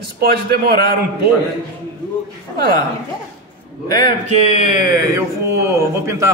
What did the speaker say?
Isso pode demorar um pouco. Vai lá. É, porque eu vou pintar.